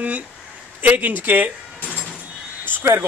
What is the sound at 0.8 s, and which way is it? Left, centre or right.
Speech, right.